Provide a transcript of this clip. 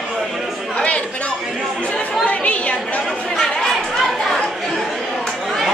A ver, pero puse el ejemplo de Villa, pero hablo en general.